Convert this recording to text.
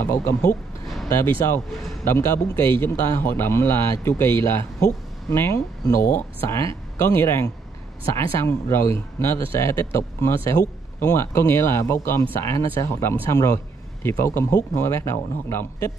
Vấu cam hút. Tại vì sao? Động cơ 4 kỳ chúng ta hoạt động là chu kỳ là hút, nén, nổ, xả. Có nghĩa rằng xả xong rồi nó sẽ tiếp tục nó sẽ hút, đúng không ạ? Có nghĩa là vấu cam xả nó sẽ hoạt động xong rồi thì vấu cam hút nó mới bắt đầu nó hoạt động. Tiếp.